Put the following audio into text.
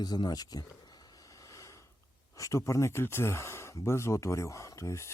Заначки. Стопорне кільце без отворів. Тобто.